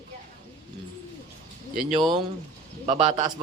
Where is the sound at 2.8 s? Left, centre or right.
Right.